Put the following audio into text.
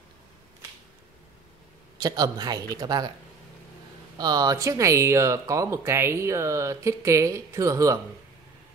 Chất âm hay đấy các bác ạ. Chiếc này có một cái thiết kế thừa hưởng.